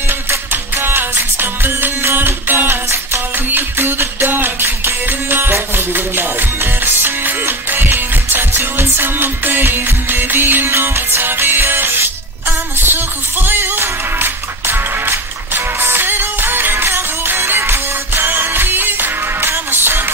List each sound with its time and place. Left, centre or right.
0.5 s music: right